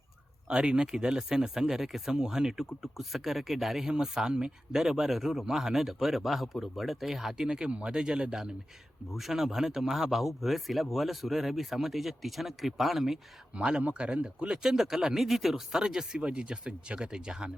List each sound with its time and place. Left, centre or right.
0.4 s speech: centre
7.9 s speech: centre
13.6 s speech: right